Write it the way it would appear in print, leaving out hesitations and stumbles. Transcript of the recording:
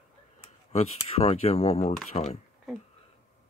Let's try again one more time. Okay.